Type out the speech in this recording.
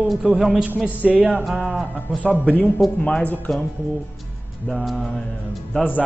Que eu realmente comecei começou a abrir um pouco mais o campo das